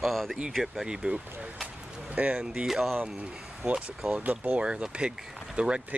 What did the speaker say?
The Egypt Betty Boop. And the, what's it called? The boar, the pig, the red pig.